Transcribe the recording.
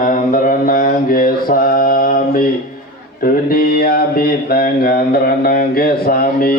Saraṇaṃ gacchāmi. Dutiyampi saṅghaṃ saraṇaṃ gacchāmi.